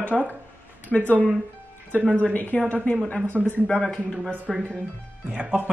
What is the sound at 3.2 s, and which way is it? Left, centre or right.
Speech, right.